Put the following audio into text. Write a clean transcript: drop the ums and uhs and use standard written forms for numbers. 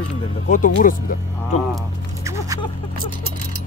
됩니다. 그것도 울었습니다. 아.